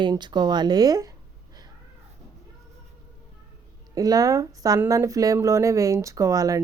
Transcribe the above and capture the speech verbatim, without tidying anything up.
వేయించుకోవాలి. ఇలా సన్నని ఫ్లేమ్లోనే వేయించుకోవాలండి.